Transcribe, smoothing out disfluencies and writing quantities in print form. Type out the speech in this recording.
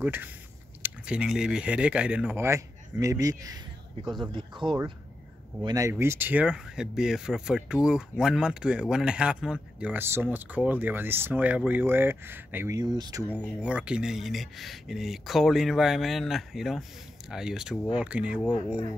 Good. Feeling a little bit headache. I don't know why. Maybe because of the cold. When I reached here for 1 month to 1.5 months, there was so much cold. There was snow everywhere. I used to work in a cold environment. You know, I used to work in a